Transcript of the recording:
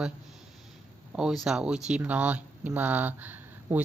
Ôi giời ôi chim rồi. Nhưng mà ui.